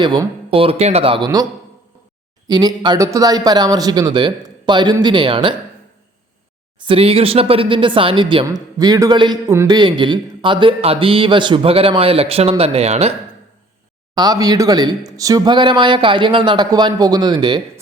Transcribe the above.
ഓർക്കേണ്ടതാകുന്നു. ഇനി അടുത്തതായി പരാമർശിക്കുന്നത് പരുന്തിനെയാണ്. ശ്രീകൃഷ്ണ പരുന്തിന്റെ സാന്നിധ്യം വീടുകളിൽ ഉണ്ട് എങ്കിൽ അത് അതീവ ശുഭകരമായ ലക്ഷണം തന്നെയാണ്. ആ വീടുകളിൽ ശുഭകരമായ കാര്യങ്ങൾ നടക്കുവാൻ പോകുന്നതിന്റെ